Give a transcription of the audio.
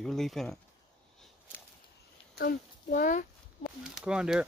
Your leaf in it. One. Come on, dear.